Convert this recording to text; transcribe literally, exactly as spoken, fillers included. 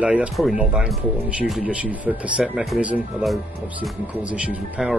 That's probably not that important. It's usually just used for cassette mechanism, although obviously it can cause issues with power.